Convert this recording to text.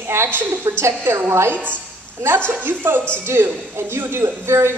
Action to protect their rights. And that's what you folks do, and you do it very,